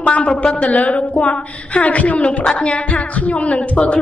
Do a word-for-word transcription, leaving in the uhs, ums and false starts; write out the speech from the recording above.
បានប្រព្រឹត្តទៅលើរូបគាត់ ហើយខ្ញុំនឹងប្ដេជ្ញាថាខ្ញុំនឹងធ្វើ។